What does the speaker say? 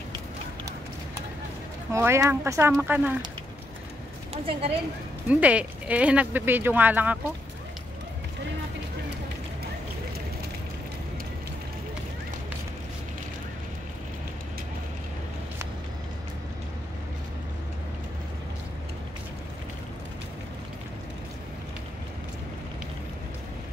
Oh, ayan, kasama ka na. Andiyan ka rin? Hindi. Eh, nagbibideo nga lang ako.